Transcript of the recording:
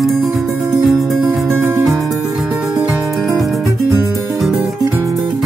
(no speech)